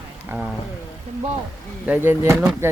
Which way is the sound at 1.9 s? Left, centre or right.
Right.